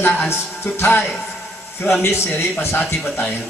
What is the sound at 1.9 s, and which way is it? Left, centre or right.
Speech, left.